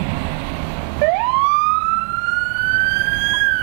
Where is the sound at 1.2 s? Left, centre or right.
Centre.